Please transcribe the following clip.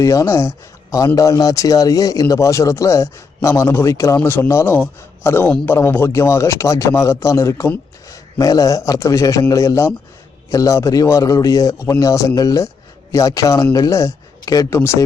ஆண்டாள் நாச்சியாரையே இந்த பாசுரத்தில் நாம் அனுபவிக்கலாம்னு சொன்னாலும் அதுவும் பரமபோக்கியமாக ஸ்லாக்கியமாகத்தான் இருக்கும். மேலே அர்த்த விசேஷங்களை எல்லாம் எல்லா பெரியவார்களுடைய உபன்யாசங்களில் வியாக்கியானங்களில் கேட்டும்.